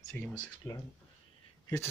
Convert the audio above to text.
Seguimos explorando. Esto